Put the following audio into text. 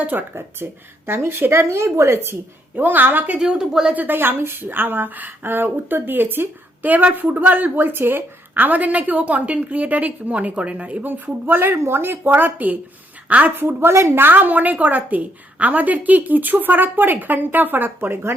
চটকাচ্ছে। তা আমি সেটা নিয়েই বলেছি এবং আমাকে যেহেতু বলেছে তাই আমি উত্তর দিয়েছি। তো এবার ফুটবল বলছে আমাদের নাকি ও কন্টেন্ট ক্রিয়েটারই মনে করে না, এবং ফুটবলের মনে করাতে আর ফুটবলের না মনে করাতে আমাদের কি কিছু ফারাক পড়ে? ঘন্টা ফারাক পড়ে।